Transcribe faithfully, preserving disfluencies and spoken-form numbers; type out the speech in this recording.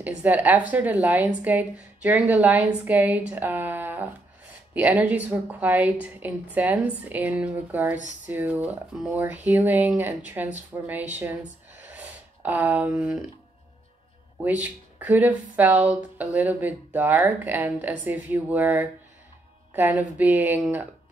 Is that after the Lionsgate, during the Lionsgate, uh, the energies were quite intense in regards to more healing and transformations, um, which could have felt a little bit dark and as if you were kind of being